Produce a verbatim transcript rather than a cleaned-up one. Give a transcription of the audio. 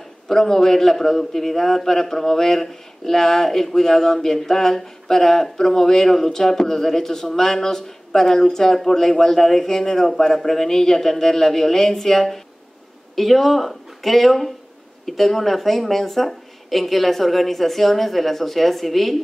Promover la productividad, para promover la, el cuidado ambiental, para promover o luchar por los derechos humanos, para luchar por la igualdad de género, para prevenir y atender la violencia. Y yo creo y tengo una fe inmensa en que las organizaciones de la sociedad civil.